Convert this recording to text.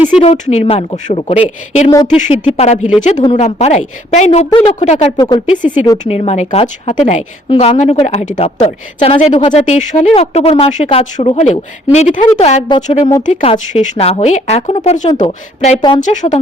CC road নির্মাণ শুরু করে। এর মধ্যে সিদ্ধিপাড়া ভিলেজে ধনুরাম পাড়ায় প্রায় 90 লক্ষ টাকার প্রকল্পে সিসি রোড নির্মাণের কাজ হাতে নেয় গঙ্গানগর আরডি দপ্তর। জানা যায় 2023 সালের অক্টোবর মাসে কাজ শুরু হলেও নির্ধারিত এক বছরের মধ্যে কাজ শেষ না হয়ে এখনো পর্যন্ত প্রায় 50%